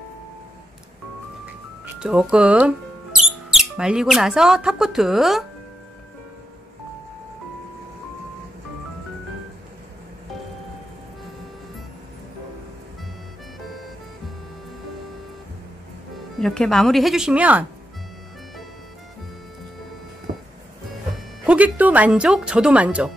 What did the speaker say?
조금 말리고 나서 탑코트. 이렇게 마무리 해주시면 고객도 만족, 저도 만족.